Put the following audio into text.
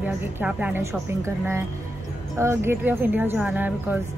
आगे क्या प्लान है, शॉपिंग करना है, गेटवे ऑफ इंडिया जाना है because.